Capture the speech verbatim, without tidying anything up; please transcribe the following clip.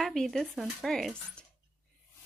Abby this one first.